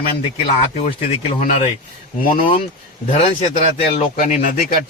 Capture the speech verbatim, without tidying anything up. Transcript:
देखील अतिवृष्टी देखील होणार आहे. म्हणून धरण क्षेत्रातील लोकांनी नदीकाठच्या.